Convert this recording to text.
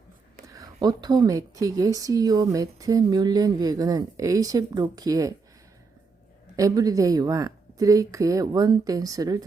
오토매틱의 CEO 매트 뮬렌웨그는 에이셉 로키의 Everyday와 드레이크의 One Dance를.